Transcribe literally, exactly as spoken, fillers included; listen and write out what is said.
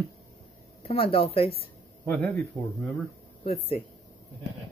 Come on, Dollface. What heavy for, remember? Let's see.